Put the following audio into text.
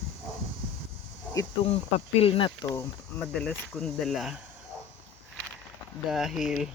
Itong papel na to, madalas kong dala dahil.